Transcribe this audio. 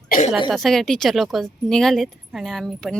चला, आता सगळ्या टीचर लोक निघालेत आणि आम्ही पण.